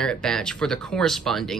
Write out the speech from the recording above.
Merit Badge for the corresponding